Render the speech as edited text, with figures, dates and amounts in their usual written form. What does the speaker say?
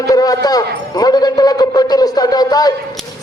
తర్వాత 3 గంటలకు పోటీలు స్టార్ట్ అవుతాయి.